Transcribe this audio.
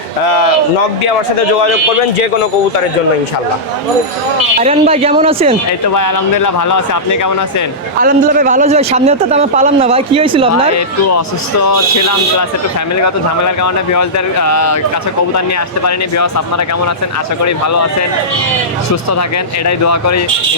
Knock দিয়ে আমার সাথে যোগাযোগ করবেন যে কোনো কবুতরের জন্য ইনশাল্লাহ। আরিয়ান ভাই, কেমন আছেন? এই তো ভাই, আলহামদুলিল্লাহ ভালো আছে। আপনি কেমন আছেন? আলহামদুলিল্লাহ ভাই, ভালো আছি ভাই। সামনে তো আমার পালাম না ভাই, কি হয়েছিল আপনার? ভাই, একটু অসুস্থ ছিলাম, প্লাস একটু ফ্যামিলিগত ঝামেলার কারণে ভিউয়ার্সদের কাছে কবুতর নিয়ে আসতে পারিনি। ভিউয়ার্স, আপনারা কেমন আছেন? আশা করি ভালো আছেন, সুস্থ থাকেন, এটাই দোয়া করি।